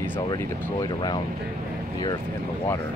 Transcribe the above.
Already deployed around the Earth in the water.